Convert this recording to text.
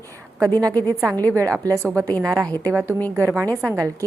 कधी ना कधी चांगली वेळ आपल्यासोबत येणार आहे. तेव्हा तुम्ही गर्वाने सांगाल की.